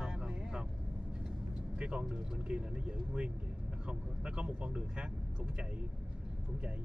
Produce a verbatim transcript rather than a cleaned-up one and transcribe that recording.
Không, không, không. Cái con đường bên kia là nó giữ nguyên vậy, nó không có, nó có một con đường khác cũng chạy cũng chạy.